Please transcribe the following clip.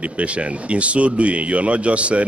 The patient. In so doing, you're not just